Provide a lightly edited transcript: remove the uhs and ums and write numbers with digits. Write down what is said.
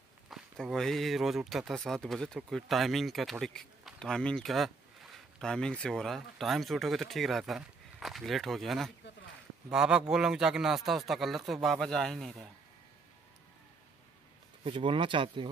तो वही रोज़ उठता था 7 बजे, तो कोई टाइमिंग से हो रहा है। टाइम से उठोगे तो ठीक रहता है, लेट हो गया ना। बाबा को बोल रहा हूँ जाके नाश्ता वास्ता कर लो, तो बाबा जा ही नहीं रहा। कुछ बोलना चाहते हो?